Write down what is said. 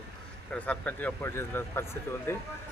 ఇక్కడ సర్పంచ్గా పోటీ చేసిన పరిస్థితి ఉంది.